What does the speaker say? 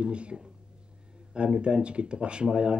Aamma nutaanik tikittoqarsimariaraangat.